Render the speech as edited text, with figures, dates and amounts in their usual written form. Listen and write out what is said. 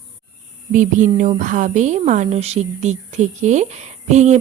বিভিন্নভাবে মানসিক দিক থেকে ভেঙে।